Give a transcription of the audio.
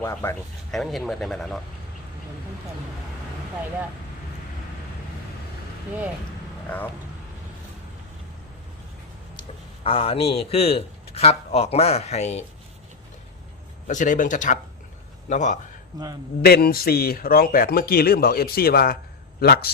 ว่าบาดนี้ให้มันเห็นหมดได้ไหมล่ะเนาะ เห็นทั้งกันใส่แล้วโอเค เอานี่คือคัดออกมาให้เราจะได้เบิ่งชัดๆเนาะพ่อ งาน เด่น4รอง8เมื่อกี้ลืมบอก FC ว่าหลัก